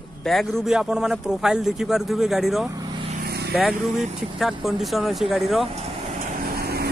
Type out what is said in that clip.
ବ୍ୟାକ୍ରୁ ବି ଆପଣମାନେ ପ୍ରୋଫାଇଲ ଦେଖିପାରୁଥିବେ ଗାଡ଼ିର। ବ୍ୟାକ୍ରୁ ବି ଠିକ୍ ଠାକ୍ କଣ୍ଡିସନ ଅଛି ଗାଡ଼ିର।